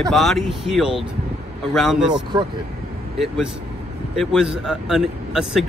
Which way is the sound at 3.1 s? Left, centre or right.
Centre.